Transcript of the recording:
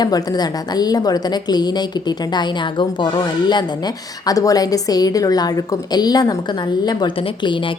പോലെ തന്നെ വേണ്ട, നല്ല പോലെ തന്നെ ക്ലീനായി കിട്ടിയിട്ടുണ്ട്. അതിനകവും പുറവും എല്ലാം തന്നെ, അതുപോലെ അതിന്റെ സൈഡിലുള്ള അഴുക്കും എല്ലാം നമുക്ക് നല്ല പോലെ തന്നെ ക്ലീനാക്കി.